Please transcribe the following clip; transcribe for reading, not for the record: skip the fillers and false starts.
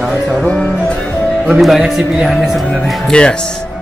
Showroom lebih banyak sih pilihannya sebenarnya. Yes.